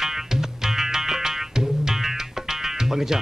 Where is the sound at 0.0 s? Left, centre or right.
Centre.